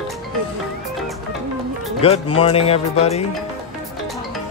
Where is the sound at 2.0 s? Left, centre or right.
Centre.